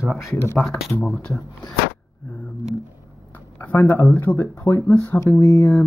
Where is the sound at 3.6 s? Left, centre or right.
Left.